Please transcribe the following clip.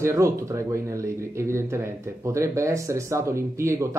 Si è rotto tra Higuain e Allegri, evidentemente. Potrebbe essere stato l'impiego